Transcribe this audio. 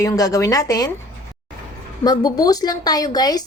Yung gagawin natin. Magbubuhos lang tayo guys.